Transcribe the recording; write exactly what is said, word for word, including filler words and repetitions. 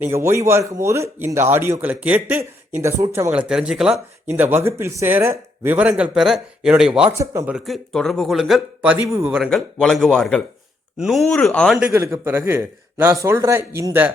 நீங்கள் ஓய்வாக இருக்கும் போது இந்த ஆடியோக்களை கேட்டு இந்த சூட்சமங்களை தெரிஞ்சுக்கலாம். இந்த வகுப்பில் சேர விவரங்கள் பெற என்னுடைய வாட்ஸ்அப் நம்பருக்கு தொடர்பு கொள்ளுங்கள். பதிவு விவரங்கள் வழங்குவார்கள். நூறு ஆண்டுகளுக்கு பிறகு நான் சொல்கிற இந்த